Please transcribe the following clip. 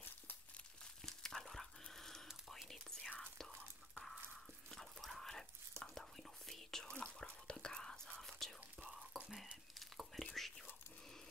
Allora ho iniziato a lavorare, andavo in ufficio, lavoravo da casa, facevo un po' come riuscivo.